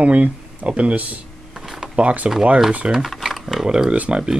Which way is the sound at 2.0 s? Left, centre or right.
Right.